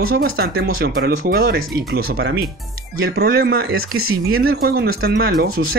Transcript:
Causó bastante emoción para los jugadores, incluso para mí. Y el problema es que si bien el juego no es tan malo, sus